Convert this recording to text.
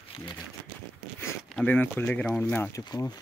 ये देखो अभी मैं खुले ग्राउंड में आ चुका हूँ।